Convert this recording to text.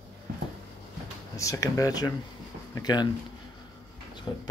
The second bedroom, again, it's got